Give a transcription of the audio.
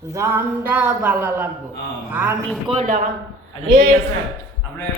জামডা বালা লাগবো। আমি কইলাম আচ্ছা, ঠিক আছে, আপনি।